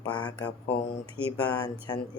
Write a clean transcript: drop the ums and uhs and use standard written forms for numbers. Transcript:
ปลากะพงที่บ้านฉัน